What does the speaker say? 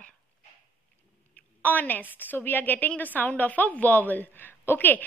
Honest. So we are getting the sound of a vowel. Okay.